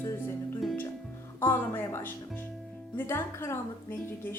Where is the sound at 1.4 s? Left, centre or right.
Left.